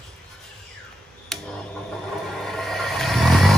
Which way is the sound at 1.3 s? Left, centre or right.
Centre.